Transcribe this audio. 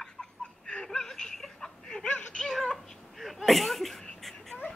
مسكين.